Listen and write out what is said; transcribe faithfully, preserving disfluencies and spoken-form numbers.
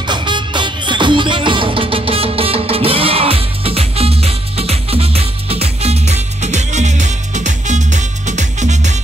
Sacúdelo.